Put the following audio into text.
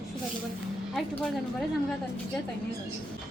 শুকাইলে পরে আর একটু পরে যেন পরে আমরা তাহলে যেতাই নিয়ে যাবো।